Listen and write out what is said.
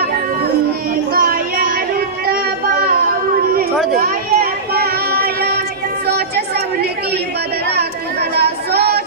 उनका ये रुतबा, उनका ये पाया, सोच सबने की बदरा की बला सोच।